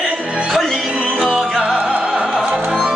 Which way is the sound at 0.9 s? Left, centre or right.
Right.